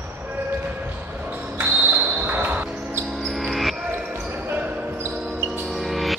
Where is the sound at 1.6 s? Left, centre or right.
Right.